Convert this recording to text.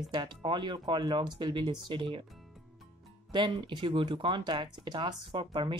That all your call logs will be listed here. Then if you go to contacts, it asks for permission.